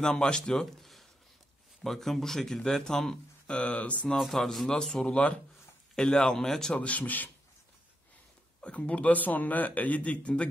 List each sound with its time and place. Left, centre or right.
0.0 s speech: centre
3.4 s a man's voice: left
4.2 s speech: centre
4.6 s speech: centre
5.0 s speech: left
5.9 s speech: centre
6.7 s a man's voice: left
8.5 s a man's voice: left